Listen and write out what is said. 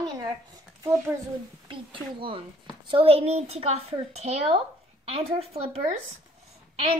And her flippers would be too long. So they need to take off her tail and her flippers. And